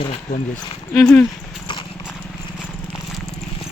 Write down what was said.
Phone చేసి.